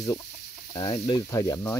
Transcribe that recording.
Rụng. Đấy, đây là thời điểm nó.